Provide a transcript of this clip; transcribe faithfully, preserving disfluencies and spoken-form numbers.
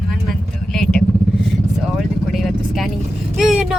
One month late. So ಅವಳದು ಕೂಡ ಇವತ್ತು ಸ್ಕ್ಯಾನಿಂಗ್. ಏ.